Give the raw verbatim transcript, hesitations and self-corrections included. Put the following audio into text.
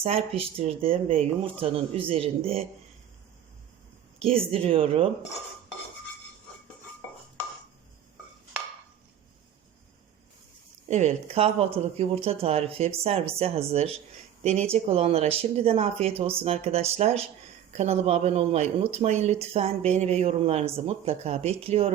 Serpiştirdim ve yumurtanın üzerinde gezdiriyorum. Evet, kahvaltılık yumurta tarifim servise hazır. Deneyecek olanlara şimdiden afiyet olsun arkadaşlar. Kanalıma abone olmayı unutmayın lütfen. Beğeni ve yorumlarınızı mutlaka bekliyorum.